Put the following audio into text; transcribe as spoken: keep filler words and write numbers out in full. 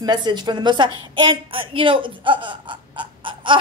Message from the Most High. And, uh, you know, uh, uh, uh,